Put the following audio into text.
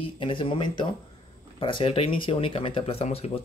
Y en ese momento, para hacer el reinicio, únicamente aplastamos el botón.